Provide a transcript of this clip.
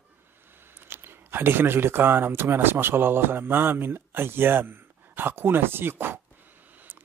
Hadithi inajulikana, Mtume anasema sallallahu alaihi wasallam, ma min ayyam, hakuna siku.